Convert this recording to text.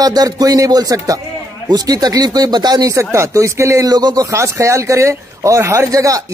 दर्द कोई नहीं बोल सकता, उसकी तकलीफ कोई बता नहीं सकता। तो इसके लिए इन लोगों को खास ख्याल करें और हर जगह।